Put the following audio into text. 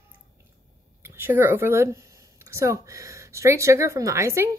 Sugar overload. So straight sugar from the icing.